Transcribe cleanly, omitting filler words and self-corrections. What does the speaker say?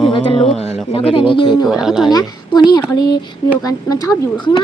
ถึงเราจะรู้ เราก็ แล้วก็ตัวนี้ยืนอยู่ แล้วก็ตัวเนี้ยตัวนี้เห็นเขารีวิวกันมันชอบอยู่ข้างหน้า